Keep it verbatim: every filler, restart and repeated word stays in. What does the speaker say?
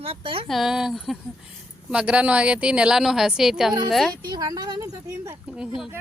ಮತ್ತೆ. ಹಾಂ, ಮಗ್ರನೂ ಆಗೈತಿ, ನೆಲಾನು ಹಸಿ ಐತಿ ಅಂದ. ಐತಿ, ಹೊಂಡದ ನಿಂತೈತಿ ಹಿಂದ.